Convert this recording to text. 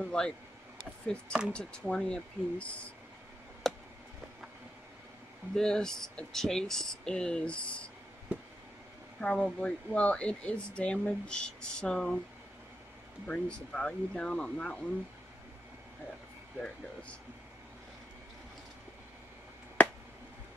Like 15 to 20 a piece. This chase is probably, well, it is damaged, so it brings the value down on that one. Yeah, there it goes.